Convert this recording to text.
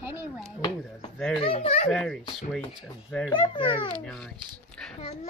Anyway. Oh, they're very, very sweet and very, very nice.